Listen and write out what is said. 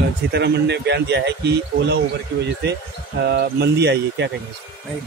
सीतारमण ने बयान दिया है कि ओला उबर की वजह से मंदी आई है, क्या कहेंगे? नहीं।